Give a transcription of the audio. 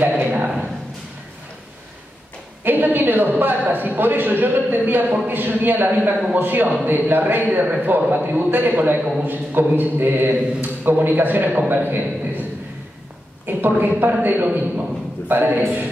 La CNAR. Esto tiene dos patas y por eso yo no entendía por qué se unía la misma conmoción de la ley de reforma tributaria con la de comunicaciones convergentes. Es porque es parte de lo mismo para ellos.